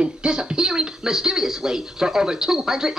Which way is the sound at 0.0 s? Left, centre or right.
Right.